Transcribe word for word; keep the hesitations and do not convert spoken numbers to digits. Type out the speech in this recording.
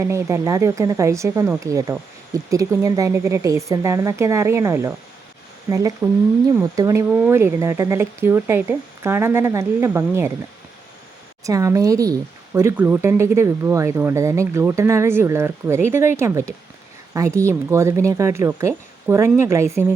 തന്നെ ഇതല്ലാതെയൊക്കെ ഒന്ന് കഴിച്ചൊക്കെ നോക്കി കേട്ടോ. ഇത്തിരി കുഞ്ഞൻ ധാന്യത്തിന്റെ ടേസ്റ്റ് എന്താണെന്നൊക്കെ ഒന്ന് അറിയണമല്ലോ. നല്ല കുഞ്ഞു മുത്തുമണി പോലെ ഇരുന്നു കേട്ടോ. നല്ല ക്യൂട്ടായിട്ട് കാണാൻ തന്നെ നല്ല ഭംഗിയായിരുന്നു. ചാമേരി ഒരു ഗ്ലൂട്ടൻ രഹിത വിഭവമായതുകൊണ്ട് തന്നെ ഗ്ലൂട്ടൻ അലർജി ഉള്ളവർക്ക് വരെ ഇത് കഴിക്കാൻ പറ്റും. അരിയും ഗോതമ്പിനെക്കാട്ടിലുമൊക്കെ കുറഞ്ഞ ഗ്ലൈസെമിക്.